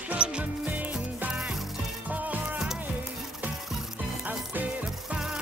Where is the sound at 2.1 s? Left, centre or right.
Right.